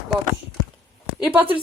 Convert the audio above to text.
Dobrze. I Patrycja.